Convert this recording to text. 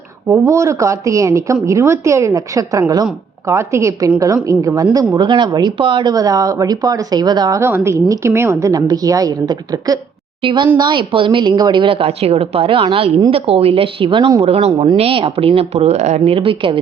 ஒவ்வொரு கார்த்திகை அன்னைக்கும் 27 நட்சத்திரங்களும் கார்த்திகை பெண்களும் இங்கு வந்து முருகனை வழிபாடு செய்வதாக வந்து இன்றைக்குமே வந்து நம்பிக்கையாக இருந்துக்கிட்டு இருக்கு. சிவன் தான் எப்போதுமே லிங்க வடிவில் காட்சி கொடுப்பாரு. ஆனால் இந்த கோவிலில் சிவனும் முருகனும் ஒன்னே அப்படின்னு நிரூபிக்க.